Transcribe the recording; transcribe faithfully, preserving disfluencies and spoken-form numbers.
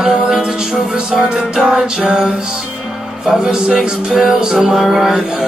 Know that the truth is hard to digest. Five or six pills in my right hand.